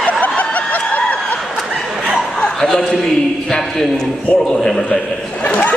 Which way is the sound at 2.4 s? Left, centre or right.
Centre.